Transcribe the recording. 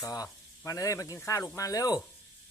ต่อ มาเลย มากินข้าวลูกมาเร็ว